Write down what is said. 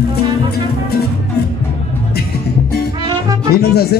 Y nos hacemos.